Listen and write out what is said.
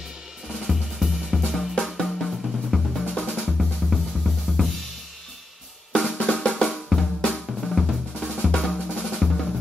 (no speech)